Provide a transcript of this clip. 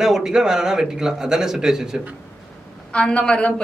ஓட்டிக்கலாம், வேணாம்னா வெட்டிக்கலாம், அதானே சிச்சுவேஷன்ஷிப். அந்த மாதிரி தான்.